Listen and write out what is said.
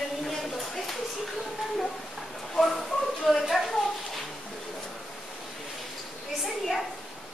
Rendimiento de este ciclo de Carnot por otro de Carnot, que sería